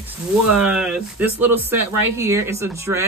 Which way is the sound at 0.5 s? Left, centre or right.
Centre.